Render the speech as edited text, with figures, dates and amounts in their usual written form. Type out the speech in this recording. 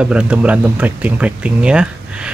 Berantem-berantem fighting-fightingnya.